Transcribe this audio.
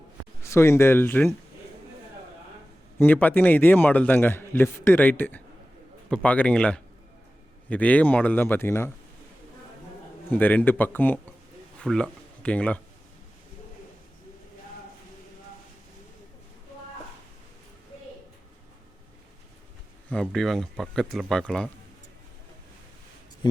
So இந்த ரெண்டு இங்கே பார்த்தீங்கன்னா இதே மாடல் தாங்க, லெஃப்ட்டு ரைட்டு இப்போ பார்க்குறீங்களா, இதே மாடல் தான் பார்த்தீங்கன்னா இந்த ரெண்டு பக்கமும் ஃபுல்லாக. ஓகேங்களா? அப்படி வாங்க பக்கத்தில் பார்க்கலாம்.